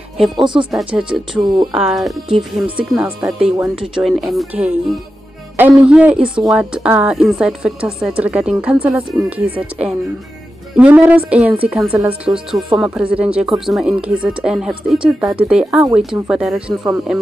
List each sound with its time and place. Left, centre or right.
0.7 s a woman's voice: centre